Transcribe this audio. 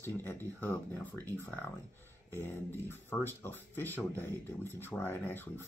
At the hub now for eFiling, and the first official day that we can try and actually